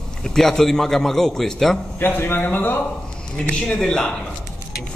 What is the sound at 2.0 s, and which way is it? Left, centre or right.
Speech, left.